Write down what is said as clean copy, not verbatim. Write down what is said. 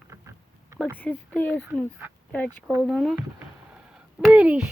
Bak, siz duyuyorsunuz gerçek olduğunu. Böyle işte.